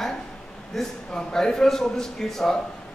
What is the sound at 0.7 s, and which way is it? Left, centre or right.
A man's voice, centre.